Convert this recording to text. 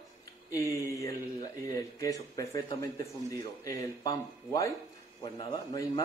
Y el queso perfectamente fundido, el pan guay, pues nada, no hay más.